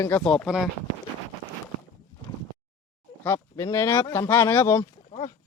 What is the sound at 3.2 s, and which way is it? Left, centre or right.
Speech, centre.